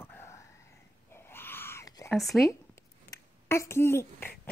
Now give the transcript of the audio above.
Asleep? Asleep.